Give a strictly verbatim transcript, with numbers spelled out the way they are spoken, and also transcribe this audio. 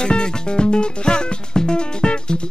Shemeji. Ha.